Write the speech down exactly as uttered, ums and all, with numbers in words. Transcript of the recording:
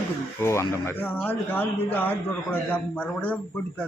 ஓ, அந்த மாதிரி. ஆள் கால் மீது ஆள் தொடக்கூடாது, மறுபடியும் போட்டு.